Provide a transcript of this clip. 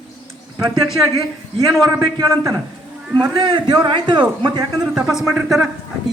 ಪ್ರತ್ಯಕ್ಷ ಆಗಿ ಏನು ವರ ಬೇಕು ಕೇಳಂತಾನ. ಮೊದಲೇ ದೇವ್ರು ಆಯಿತು, ಮತ್ತು ಯಾಕಂದ್ರೆ ತಪಸ್ಸು ಮಾಡಿರ್ತಾರೆ.